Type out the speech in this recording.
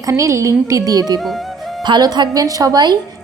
এখানে লিঙ্কটি দিয়ে দেব। ভালো থাকবেন সবাই।